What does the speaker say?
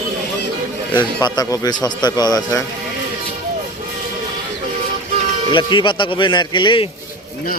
পাতাকপি সস্তায় পাওয়া যাচ্ছে। এগুলা কি পাতাকপি? নারকেলি? না।